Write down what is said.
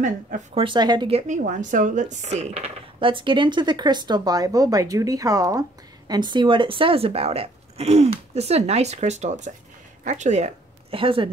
And of course I had to get me one. So let's see. Let's get into the Crystal Bible by Judy Hall and see what it says about it. This is a nice crystal. It's actually, it has a